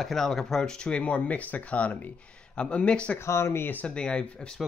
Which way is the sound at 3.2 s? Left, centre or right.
Left.